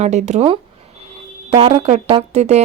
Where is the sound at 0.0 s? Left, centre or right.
Right.